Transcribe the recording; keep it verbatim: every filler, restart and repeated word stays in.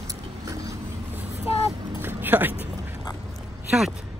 Shut. Shut.